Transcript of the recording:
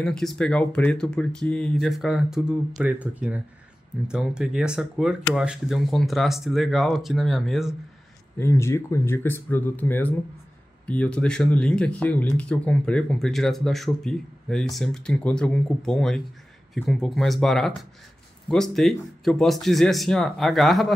Não quis pegar o preto porque iria ficar tudo preto aqui, né? Então eu peguei essa cor que eu acho que deu um contraste legal aqui na minha mesa. Eu indico esse produto mesmo. E eu tô deixando o link aqui, o link que eu comprei direto da Shopee. Aí sempre tu encontra algum cupom aí, fica um pouco mais barato. Gostei, que eu posso dizer assim, ó, agarra.